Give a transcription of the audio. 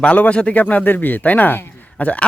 ভালোবাসা থেকে আপনাদের বিয়ে, তাই না? আচ্ছা।